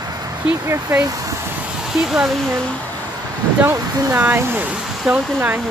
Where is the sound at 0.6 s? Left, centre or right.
Right.